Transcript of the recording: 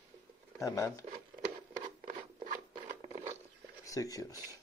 Hemen söküyoruz.